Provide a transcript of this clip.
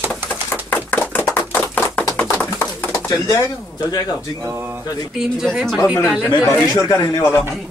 चल जाएगा, चल जाएगा। टीम जो है मल्टी टैलेंटेड है। मैं बागेश्वर का रहने वाला हूँ।